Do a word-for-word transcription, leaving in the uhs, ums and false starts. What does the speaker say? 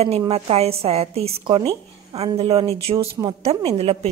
నిమ్మకాయ తీసుకొని అందులోని జ్యూస్ మొత్తం ఇందులో.